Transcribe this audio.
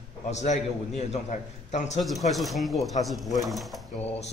保持在一个稳定的状态。当车子快速通过，它是不会有。